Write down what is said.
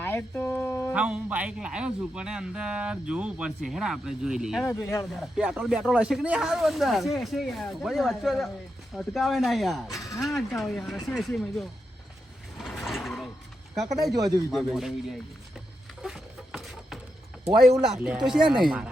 Bike તો. હા, હું બાઈક લાવ્યો છું, પણ એ અંદર જોવું પડશે. હેડા, આપણે જોઈ લઈએ. હેડો જોઈએ, હેડો, હેડો. પેટ્રોલ બેટ્રોલ હશે કે નહીં હારું અંદર? હશે, હશે યાર. ભાઈ, વચ્ચે અટકાવે ના યાર. ના અટકાવો યાર, હશે, હશે મેં જો. કકડાઈ જોવા જેવી છે ભાઈ. હોય એવું લાગતું તો છે નહીં.